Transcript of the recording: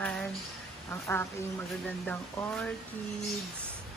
Ang aking magagandang orchids.